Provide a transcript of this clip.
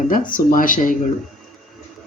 ಶುಭಾಶಯಗಳು.